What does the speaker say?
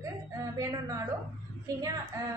வேணும்னாலும் நீங்கள்.